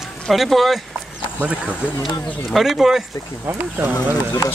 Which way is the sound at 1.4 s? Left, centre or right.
Right.